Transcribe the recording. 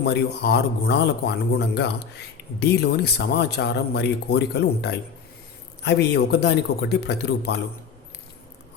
మరియు 6 గుణాలకు అనుగుణంగా డిలోని సమాచారం మరియు కోరికలు ఉంటాయి. అవి ఒకదానికొకటి ప్రతిరూపాలు.